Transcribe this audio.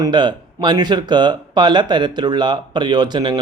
കൊണ്ട് മനുഷ്യർക്ക് പലതരത്തിലുള്ള പ്രയോജനങ്ങൾ.